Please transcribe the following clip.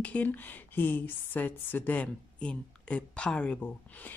He said to them in a parable.